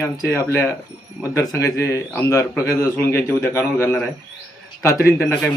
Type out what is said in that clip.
आमचे आपल्या मतदारसंघाचे आमदार प्रकाश सोळंके यांच्या उद्या कानावर घालणार आहे. तातडीने त्यांना काही.